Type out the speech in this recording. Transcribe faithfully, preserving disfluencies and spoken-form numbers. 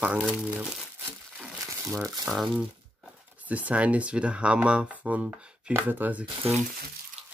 Fangen wir mal an. Das Design ist wieder Hammer von FIFA dreißig fünf.